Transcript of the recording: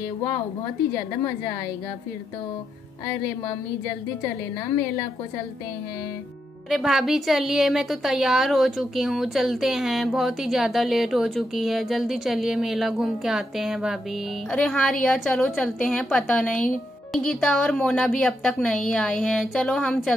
वाह, बहुत ही ज़्यादा मज़ा आएगा फिर तो। अरे मम्मी जल्दी चले ना, मेला को चलते हैं। अरे भाभी चलिए, मैं तो तैयार हो चुकी हूँ, चलते हैं, बहुत ही ज़्यादा लेट हो चुकी है, जल्दी चलिए मेला घूम के आते हैं भाभी। अरे हाँ रिया चलो चलते हैं, पता नहीं गीता और मोना भी अब तक नहीं आए हैं, चलो हम चलते।